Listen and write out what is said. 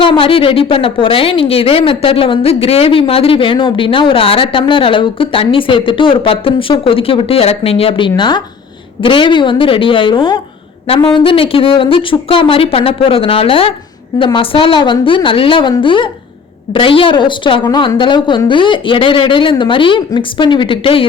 மாதிரி ரெடி பண்ண போகிறேன். நீங்கள் இதே மெத்தடில் வந்து கிரேவி மாதிரி வேணும் அப்படின்னா ஒரு அரை டம்ளர் அளவுக்கு தண்ணி சேர்த்துட்டு ஒரு 10 நிமிஷம் கொதிக்க விட்டு இறக்குனீங்க அப்படின்னா கிரேவி வந்து ரெடி ஆயிரும். நம்ம வந்து இன்னைக்கு இது வந்து சுக்கா மாதிரி பண்ண போகிறதுனால இந்த மசாலா வந்து நல்லா வந்து ட்ரையாக ரோஸ்ட் ஆகணும். அந்தளவுக்கு வந்து இடையில இடையில இந்த மாதிரி மிக்ஸ் பண்ணி விட்டுக்கிட்டே.